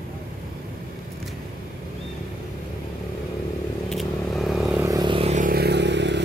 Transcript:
(no speech)